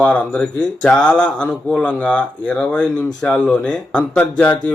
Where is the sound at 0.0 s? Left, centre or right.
Centre.